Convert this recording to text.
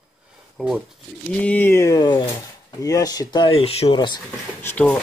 Вот. И я считаю еще раз, что